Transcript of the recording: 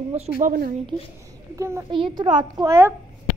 सुबह बनाने की, क्योंकि ये तो रात को आया।